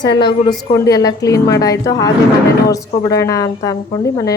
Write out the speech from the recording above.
ಎಲ್ಲ ಗುಡಿಸ್ಕೊಂಡು ಎಲ್ಲ ಕ್ಲೀನ್ ಮಾಡಾಯಿತು. ಹಾಗೆ ಮನೇನ ಒರೆಸ್ಕೊಬಿಡೋಣ ಅಂತ ಅಂದ್ಕೊಂಡು ಮನೆ.